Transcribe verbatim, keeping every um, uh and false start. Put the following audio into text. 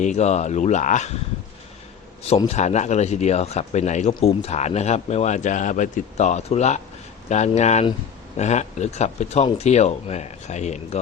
นี้ก็หรูหรา สมฐานะกันเลยทีเดียวขับไปไหนก็ภูมิฐานนะครับ ไม่ว่าจะไปติดต่อธุระการงานนะฮะหรือขับไปท่องเที่ยวแหมใครเห็นก็